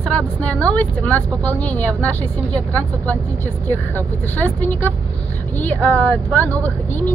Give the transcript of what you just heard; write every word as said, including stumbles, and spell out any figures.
Радостная новость, у нас пополнение в нашей семье трансатлантических путешественников и э, два новых имени.